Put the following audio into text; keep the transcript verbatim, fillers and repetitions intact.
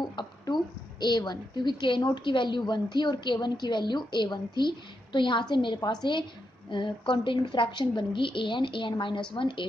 Up to a one, क्योंकि के note की वैल्यू वन थी और के वन की value A one थी, तो यहाँ से मेरे पास ये कंटिन्यूड फ्रैक्शन बन गई a n, a n minus one, a.